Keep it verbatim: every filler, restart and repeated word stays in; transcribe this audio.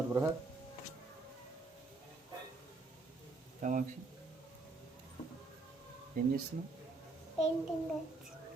బృహత్, కామాక్షి, ఏం చేస్తున్నావు? పెయింటింగ్.